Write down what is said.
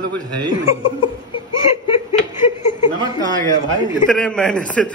तो कुछ है ही नहीं। नमक कहाँ गया भाई? इतने महीने से।